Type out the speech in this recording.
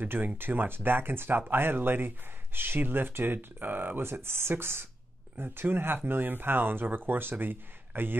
They're doing too much. That can stop. I had a lady, she lifted, was it 2.5 million pounds over the course of a year.